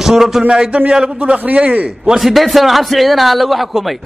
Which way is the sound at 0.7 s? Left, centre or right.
Right.